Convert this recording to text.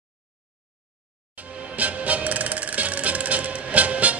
(no speech)